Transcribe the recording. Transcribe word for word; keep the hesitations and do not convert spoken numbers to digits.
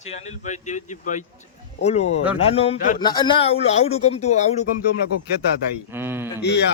છે અનિલભાઈ દેવજીભાઈ. ઓલું નાનું અમથું, ના ના, ઓલું આવડું ગમતું, આવડું ગમતું હમણાં કોક કહેતા હતા ઈ. ઈ.